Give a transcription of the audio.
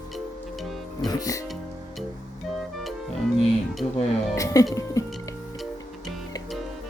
사장님, 줘봐요.